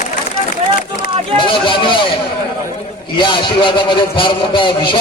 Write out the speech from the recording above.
मला जाणीव आहे की या आशीर्वादामध्ये फार मोठा विश्वास.